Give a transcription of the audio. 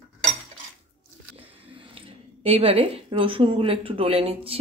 এইবারে রসুনগুলো একটু ডলে নিচ্ছি।